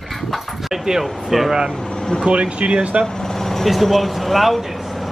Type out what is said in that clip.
Ideal for recording studio stuff. It's the world's loudest.